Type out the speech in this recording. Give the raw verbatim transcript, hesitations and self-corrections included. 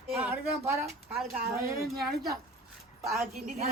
అడుగుదాం పారా. కాదు కాదు. నేను అడుగుతా. తిండి.